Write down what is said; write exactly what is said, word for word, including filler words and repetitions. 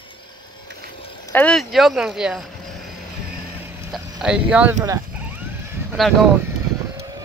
I was joking with you. I got it for that. For that gold.